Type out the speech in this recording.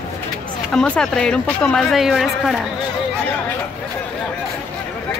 Vamos a traer un poco más de víveres para.